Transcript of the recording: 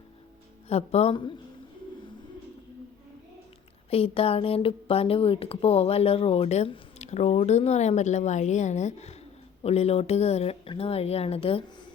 അപ്പം ഇതാണ് എന്റെ ഉപ്പാന്റെ വീട്ടിലേക്ക് പോകാനുള്ള റോഡ്. റോഡ് എന്ന് പറയാൻ പറ്റില്ല, വഴിയാണ്. ഉള്ളിലോട്ട് കയറുന്ന വഴിയാണിത്.